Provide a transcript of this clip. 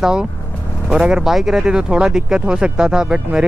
हूँ। और अगर बाइक रहती तो थोड़ा दिक्कत हो सकता था, बट मेरे